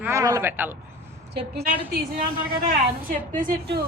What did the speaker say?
మూలలు పెట్టాలి. చెప్పినాడు తీసి అంటారు కదా, నువ్వు చెప్పే చెట్టు.